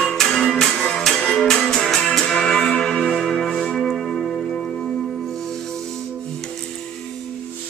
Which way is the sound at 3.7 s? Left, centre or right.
Centre.